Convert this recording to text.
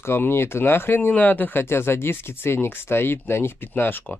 Сказал, мне это нахрен не надо, хотя за диски ценник стоит, на них пятнашку.